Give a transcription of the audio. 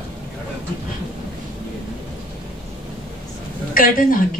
Curtain ಹಾಕಿ.